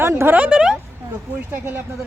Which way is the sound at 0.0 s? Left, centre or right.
Right.